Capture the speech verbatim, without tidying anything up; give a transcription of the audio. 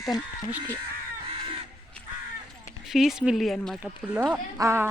Mostly fees milli అనమాట అప్పుల్లో. ఆ.